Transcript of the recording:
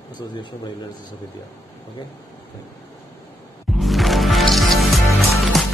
Association of Railway Nurses of India. Okay.